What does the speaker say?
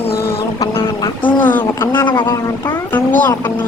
நீங்கள் எதுவும் பண்ண வேண்டாம். நீங்கள் இப்போ கண்ணால் பார்க்கறத மட்டும் நம்பி அதை பண்ணுங்க.